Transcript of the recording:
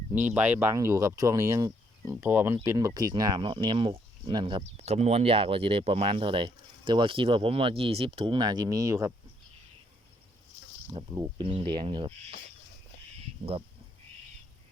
มีใบบังอยู่ครับช่วงนี้ยังเพราะว่ามันเป็นแบบพริกงามเนาะเนียมหมกนั่นครับคำนวณยากว่าจะได้ประมาณเท่าไหร่แต่ว่าคิดว่าผมว่า20ถุงน่าจะมีอยู่ครับ ครับลูกเป็นแดงๆอยู่ครับ ครับ